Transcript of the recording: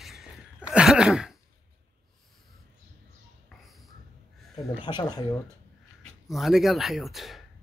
Qqimen-d ḥaca leḥyuḍ. Meɛna gar leḥyuḍ.